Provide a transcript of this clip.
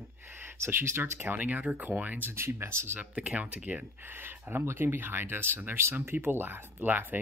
So she starts counting out her coins and she messes up the count again. And I'm looking behind us and there's some people laughing.